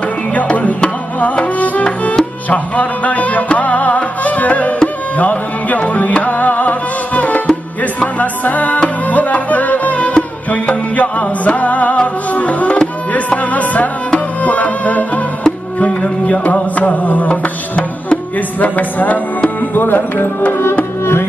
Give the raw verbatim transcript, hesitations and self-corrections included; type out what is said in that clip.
Yodimga ul yor tushdi, Shahmardonga qor tushdi, yodimga ul yor tushdi. Eslamasam bo'lardi, ko'nglimga ozor tushdi. Eslamasam bo'lardi, ko'nglimga ozor tushdi. Eslamasam bo'lardi.